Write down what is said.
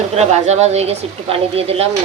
করে ভাজা ভাজা হয়ে গেছে, একটু পানি দিয়ে দিলাম।